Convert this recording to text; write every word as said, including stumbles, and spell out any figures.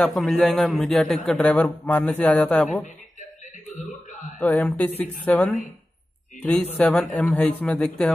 आपको मिल जाएगा। मीडियाटेक का ड्राइवर मारने से आ जाता है आपको। तो M T six seven three seven M है इसमें, देखते हैं।